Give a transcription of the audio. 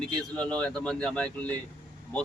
కేసులలో ఎంతమంది అమాయకుల్ని.